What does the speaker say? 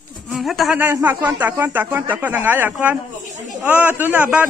Heta han ai hma khuan tah khuan tah khuan tah khuan a ngaiah khuan aw tunah.